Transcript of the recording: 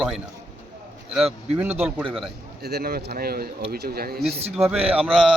হয় না, এরা বিভিন্ন দল করে বেড়ায়। এদের নামে থানায় অভিযোগ জানিয়েছে? নিশ্চিতভাবে আমরা।